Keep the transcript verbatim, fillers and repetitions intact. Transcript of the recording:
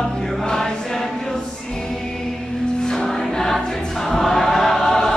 Your eyes and you'll see. Time after time.